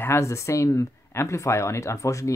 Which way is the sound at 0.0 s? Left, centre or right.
Left.